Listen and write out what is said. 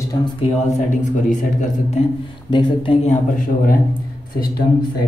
Systems की all settings को reset कर सकते हैं। देख सकते हैं कि यहाँ पर शो हो रहा है सिस्टम।